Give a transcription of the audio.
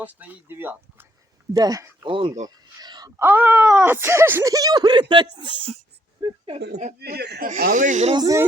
Стоїть дев'ятка. Де? Ондо. А, це ж не Юрина. Але грузи.